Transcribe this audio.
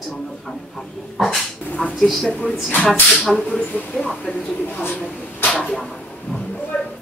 অন্য ধরনের ভালো লাগে। আমি চেষ্টা করেছি কাজটা ভালো করে করতে, আপনাদের যদি ভালো লাগে তাহলে আমার খুব ভালো লাগে।